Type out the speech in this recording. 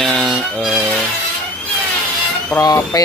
Propeller.